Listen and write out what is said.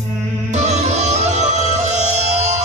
(no speech)